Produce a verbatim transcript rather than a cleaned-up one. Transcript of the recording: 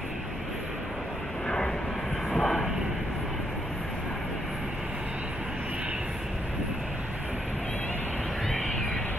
(no speech)